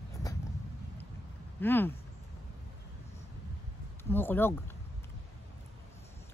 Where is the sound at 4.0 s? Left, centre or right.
Centre.